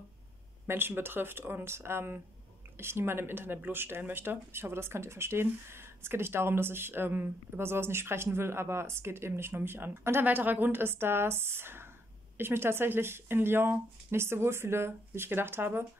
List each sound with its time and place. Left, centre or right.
0.7 s speech: right